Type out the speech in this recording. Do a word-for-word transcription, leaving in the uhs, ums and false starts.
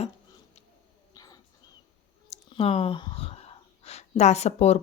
ದಾಸಪ್ಪ ಅವ್ರ.